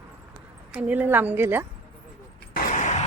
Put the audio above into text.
यांनी लय लांब गेल्या.